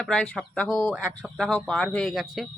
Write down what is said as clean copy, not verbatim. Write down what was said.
প্রায় এক সপ্তাহ পার হয়ে গেছে।